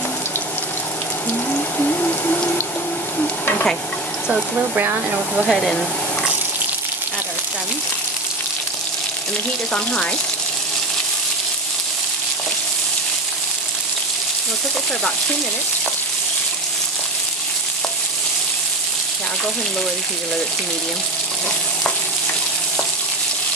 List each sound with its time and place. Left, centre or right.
1.5 s a sound: left
3.2 s stir: left
5.3 s speech: centre